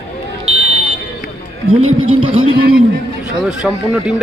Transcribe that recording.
গোলের পেছনটা খালি করুন। সম্পূর্ণ টিমটা।